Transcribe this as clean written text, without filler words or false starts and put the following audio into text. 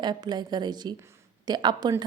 Apply करायची ते आपण.